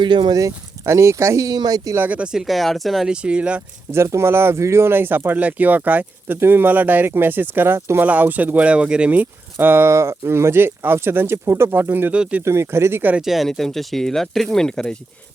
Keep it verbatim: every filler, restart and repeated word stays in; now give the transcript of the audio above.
व्हिडिओमध्ये. आणि काहीही माहिती लागत असेल, काही अडचण आली शेळीला, जर तुम्हाला व्हिडिओ नाही सापडला किंवा काय, तर तुम्ही मला डायरेक्ट मेसेज करा. तुम्हाला औषध गोळ्या वगैरे मी अं, म्हणजे औषधांचे फोटो पाठवून देतो, ते तुम्ही खरेदी करायचे आणि तुमच्या शेळीला ट्रीटमेंट करायची.